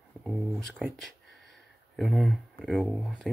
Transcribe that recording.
O Scratch. Eu não. Eu tenho.